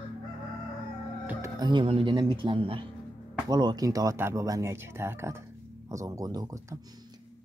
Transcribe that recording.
Tehát nyilván ugye nem itt lenne. Valahol kint a határba venni egy telket, azon gondolkodtam.